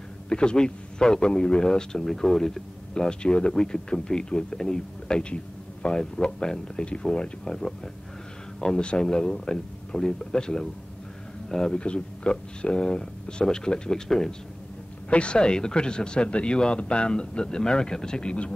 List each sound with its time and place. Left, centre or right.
0.3 s a man's voice: left
15.0 s a man's voice: left